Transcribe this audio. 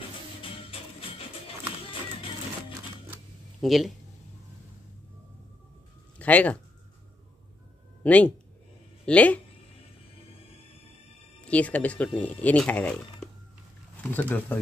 ये ले, खाएगा नहीं? ले, ये इसका बिस्कुट नहीं है, ये नहीं खाएगा ये। तुमसे डरता।